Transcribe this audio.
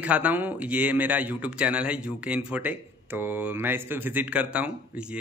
दिखाता हूँ, ये मेरा यूट्यूब चैनल है यूके इन्फोटेक, तो मैं इस पर विजिट करता हूँ। ये